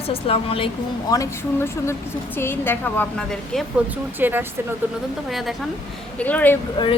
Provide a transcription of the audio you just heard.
আসসালামু আলাইকুম। অনেক সুন্দর সুন্দর কিছু চেইন দেখাবো আপনাদেরকে। প্রচুর চেইন আসছে নতুন নতুন। তো ভাইয়া দেখান, এগুলো।